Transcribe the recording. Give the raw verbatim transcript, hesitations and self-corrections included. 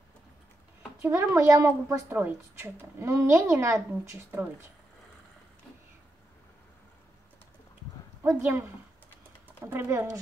Теперь я могу построить что-то. Но мне не надо ничего строить. Вот где, например,